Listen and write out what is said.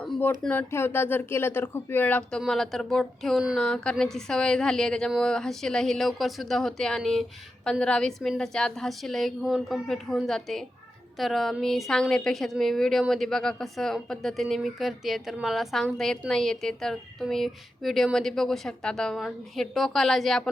बोट न ठेवता जर केलं तर खूप वेळ लागतो. मला तर बोट ठेवून करण्याची सवय झाली आहे, त्याच्यामुळं हातशिलाई ही लवकरसुद्धा होते आणि 15-20 मिनिटाच्या आत हातशिलाई होऊन कंप्लीट होऊन जाते. तर मी सांगण्यापेक्षा तुम्ही व्हिडिओमध्ये बघा कसं पद्धतीने मी करते, तर मला सांगता येत नाही आहे ते, तर तुम्ही व्हिडिओमध्ये बघू शकता. आता हे टोकाला जे आपण